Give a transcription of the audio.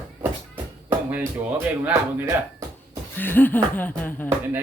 ต้องไปโจกับเอ้ลุงล่าเบิ่งเด้อ เป็นได